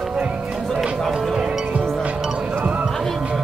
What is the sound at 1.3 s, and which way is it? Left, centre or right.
Music, right.